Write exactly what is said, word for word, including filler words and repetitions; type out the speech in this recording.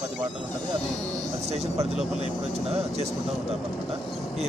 పది బాటలు ఉంటుంది. అది అది స్టేషన్ పరిధి లోపల ఎప్పుడు వచ్చినా చేసుకుంటూ ఉంటాం అనమాట. ఈ.